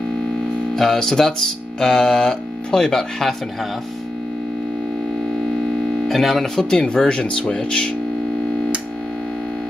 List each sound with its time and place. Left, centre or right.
0.7 s speech: centre
6.0 s speech: centre